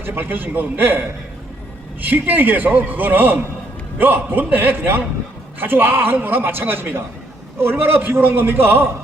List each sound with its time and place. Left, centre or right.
0.0 s a man's voice: right